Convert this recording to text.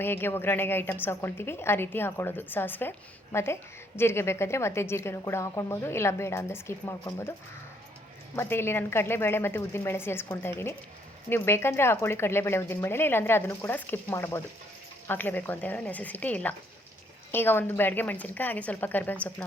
ಹೇಗೆ ಒಗ್ಗರಣೆಗೆ ಐಟಮ್ಸ್ ಹಾಕ್ಕೊಳ್ತೀವಿ ಆ ರೀತಿ ಹಾಕೊಳ್ಳೋದು. ಸಾಸಿವೆ ಮತ್ತು ಜೀರಿಗೆ ಬೇಕಾದರೆ ಮತ್ತು ಜೀರಿಗೆನೂ ಕೂಡ ಹಾಕ್ಕೊಳ್ಬೋದು, ಇಲ್ಲ ಬೇಡ ಅಂದರೆ ಸ್ಕಿಪ್ ಮಾಡ್ಕೊಳ್ಬೋದು. ಮತ್ತು ಇಲ್ಲಿ ನಾನು ಕಡಲೆಬೇಳೆ ಮತ್ತು ಉದ್ದಿನಬೇಳೆ ಸೇರಿಸ್ಕೊಳ್ತಾ ಇದ್ದೀನಿ. ನೀವು ಬೇಕಂದರೆ ಹಾಕೊಳ್ಳಿ ಕಡಲೆಬೇಳೆ ಉದ್ದಿನಬೇಳೆ, ಇಲ್ಲಾಂದರೆ ಅದನ್ನು ಕೂಡ ಸ್ಕಿಪ್ ಮಾಡ್ಬೋದು, ಹಾಕಲೇಬೇಕು ಅಂತ ಏನೋ ನೆಸೆಸಿಟಿ ಇಲ್ಲ. ಈಗ ಒಂದು ಬ್ಯಾಡಗಿ ಮೆಣಸಿನ್ಕಾಯಿ ಹಾಗೆ ಸ್ವಲ್ಪ ಕರ್ಬೇವಿನ ಸೊಪ್ಪನ್ನ.